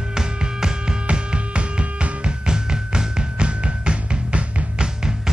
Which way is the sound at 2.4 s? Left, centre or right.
Right.